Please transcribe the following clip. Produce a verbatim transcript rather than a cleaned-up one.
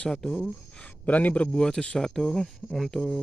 Sesuatu, berani berbuat sesuatu untuk.